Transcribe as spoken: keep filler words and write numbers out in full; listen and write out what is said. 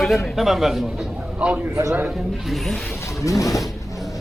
Hemen verdim abi. Al yüz lira.